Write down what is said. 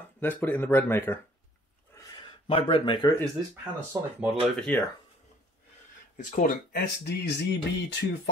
Let's put it in the bread maker. My bread maker is this Panasonic model over here. It's called an SDZB25